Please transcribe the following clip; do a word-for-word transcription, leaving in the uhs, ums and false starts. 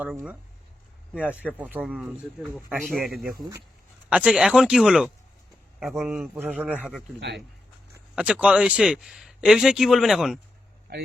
পারুম না। আমি আজকে প্রথম আসি, এটা দেখুন। আচ্ছা, এখন কি হলো? এখন প্রশাসনের হাতে তুলে দিলাম। আচ্ছা, ক- এসে এ বিষয়ে কি বলবেন এখন?